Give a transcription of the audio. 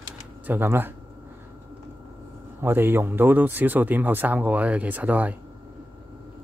就咁啦。我哋用唔到都小數點後三個位嘅，其實都係。